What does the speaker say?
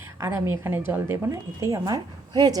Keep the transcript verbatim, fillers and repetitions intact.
আর আমি এখানে জল দেবো না, এতেই আমার হয়ে যাবে।